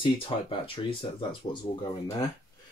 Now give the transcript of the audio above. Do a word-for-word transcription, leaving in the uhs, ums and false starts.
C-type batteries, that, that's what's all going there.